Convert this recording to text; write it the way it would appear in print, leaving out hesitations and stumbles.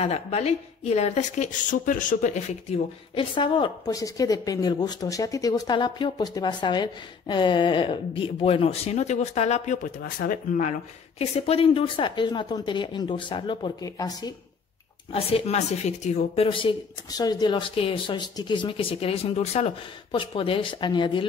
¿Vale? Y la verdad es que súper, súper efectivo. El sabor, pues es que depende del gusto. Si a ti te gusta el apio, pues te vas a ver bueno. Si no te gusta el apio, pues te vas a ver malo. Que se puede endulzar, es una tontería endulzarlo porque así hace más efectivo. Pero si sois de los que sois tiquismiquis, si queréis endulzarlo, pues podéis añadirlo.